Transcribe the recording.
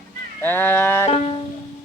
এক।